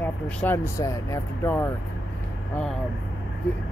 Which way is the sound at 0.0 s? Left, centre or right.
Centre.